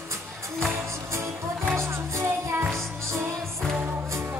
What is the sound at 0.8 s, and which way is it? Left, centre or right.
Music, right.